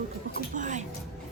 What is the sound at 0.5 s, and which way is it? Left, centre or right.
Speech, right.